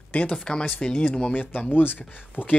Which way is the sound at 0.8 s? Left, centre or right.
Left.